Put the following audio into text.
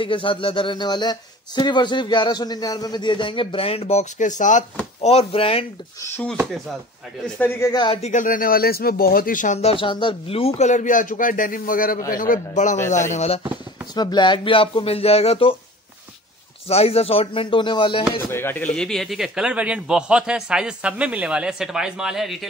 के साथ लेदर रहने वाले हैं। सिर्फ और सिर्फ 1199 में दिए जाएंगे ब्रांड बॉक्स के साथ और ब्रांड शूज के साथ। इस तरीके के आर्टिकल रहने वाले हैं। इसमें बहुत ही शानदार शानदार ब्लू कलर भी आ चुका है, डेनिम वगैरह पे पहनोगे बड़ा मजा आने वाला है। इसमें ब्लैक भी आपको मिल जाएगा। तो साइज असॉर्टमेंट होने वाले हैं। आर्टिकल ये भी है, ठीक है। कलर वेरिएंट बहुत है, साइज सब में मिलने वाले हैं, सेट वाइज माल है, रिटेल।